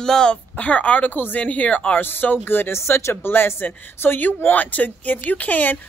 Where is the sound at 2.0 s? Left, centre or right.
Left.